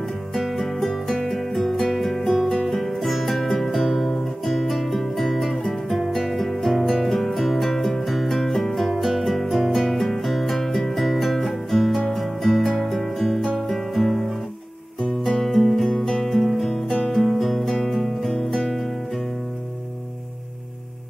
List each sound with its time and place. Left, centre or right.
0.3 s music: centre
16.9 s guitar: centre
17.9 s music: centre